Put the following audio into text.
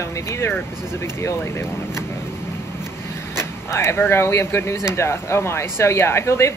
Maybe this is a big deal, like they want to propose. All right, Virgo, we have good news and death. Oh my. So yeah, I feel they've